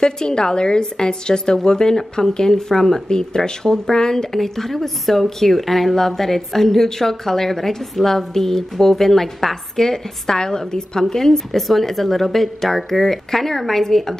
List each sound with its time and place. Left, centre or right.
0.0 s a woman's voice: left
3.1 s a woman's voice: left
4.4 s speech: centre